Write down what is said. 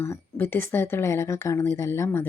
വ്യത്യസ്ത തരത്തിലുള്ള ഇലകൾ കാണുന്ന ഇതെല്ലാം.